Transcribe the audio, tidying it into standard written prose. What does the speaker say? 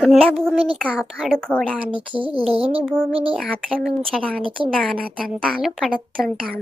ఉన్న భూమిని కాపాడుకోవడానికి లేని భూమిని ఆక్రమించడానికి నానా తంటాలు పడుతుంటాము.